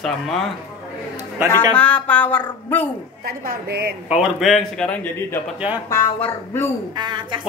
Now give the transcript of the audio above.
Sama tadi kan Sama Power Blue. Tadi power bank. Power bank, sekarang jadi dapatnya Power Blue. Ah, cas.